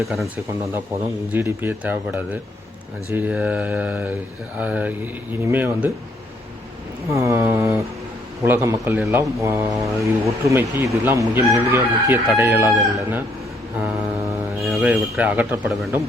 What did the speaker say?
Currency கொண்டு வந்தால் போதும், ஜிடிபியே தேவைப்படாது. இனிமே வந்து உலக மக்கள் எல்லாம் இது ஒற்றுமைக்கு இதெல்லாம் மிக மிக மிக முக்கிய தடைகளாக உள்ளன. எனவே இவற்றை அகற்றப்பட வேண்டும்.